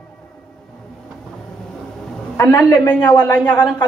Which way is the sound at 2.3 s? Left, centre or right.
Left.